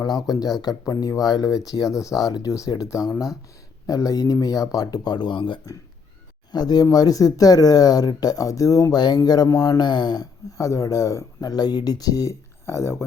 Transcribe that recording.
கொஞ்சம் கட் பண்ணி வாயில் வச்சு அந்த சாறு ஜூஸ் எடுத்தாங்கன்னா நல்லா இனிமையாக பாட்டு பாடுவாங்க. அதே மாதிரி சித்தர் அரட்டை, அதுவும் பயங்கரமான அதோட நல்லா இடித்து அதை.